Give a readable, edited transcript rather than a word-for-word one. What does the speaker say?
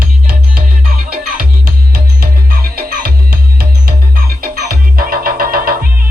(no speech)